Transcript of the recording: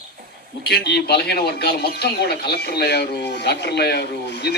ముఖ్యంగా ఈ బలహీన వర్గాలు మొత్తం కూడా కలెక్టర్లు అయ్యారు, డాక్టర్లు అయ్యారు, ఇంజనీర్.